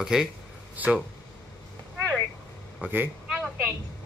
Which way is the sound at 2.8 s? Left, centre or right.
Right.